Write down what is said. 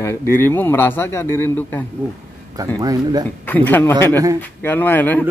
Dirimu merasa gak dirindukan? Bukan main udah. Kan main, kan main.